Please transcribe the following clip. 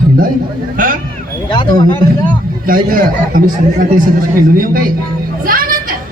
नाही. हा? काय ग, आम्ही संक्रांती सगळं खेळून येऊ काय? जा ना तर.